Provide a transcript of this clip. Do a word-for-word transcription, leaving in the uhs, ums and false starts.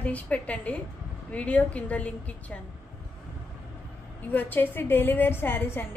తీసి పెట్టండి, వీడియో కింద లింక్ ఇచ్చాను. ఇవి వచ్చేసి డైలీ వేర్ శారీస్ అండి.